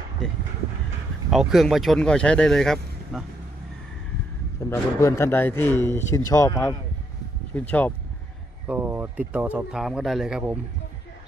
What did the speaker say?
นี่ เอาเครื่องมาชนก็ใช้ได้เลยครับนะ สำหรับเพื่อนๆท่านใดที่ชื่นชอบครับ ชื่นชอบ ก็ติดต่อสอบถามก็ได้เลยครับผม